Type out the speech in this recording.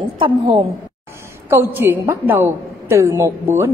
Tâm hồn. Câu chuyện bắt đầu từ một bữa.